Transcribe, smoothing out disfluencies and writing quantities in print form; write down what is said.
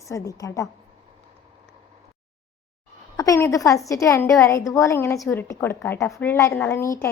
ശ്രദ്ധിക്കാം കേട്ടോ. അപ്പോൾ ഇനി ഇത് first to end വരെ ഇതുപോലെ ഇങ്ങനെ ചുരുട്ടി കൊടുക്കുക കേട്ടോ. ഫുള്ളായിട്ട് നല്ല നീറ്റായിട്ട്.